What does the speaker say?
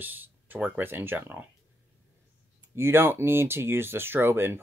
To work with in general. You don't need to use the strobe input.